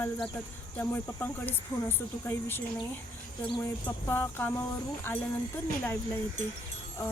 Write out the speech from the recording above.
जातात, त्यामुळे पप्पांकडेच फोन असतो, तो काही विषय नाही. त्यामुळे पप्पा कामावरून आल्यानंतर मी लाईव्हला येते.